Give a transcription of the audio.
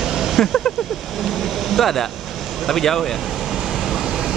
Itu ada, tapi jauh ya.